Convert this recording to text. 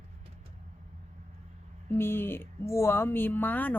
มีวัวมีม้าเนาะ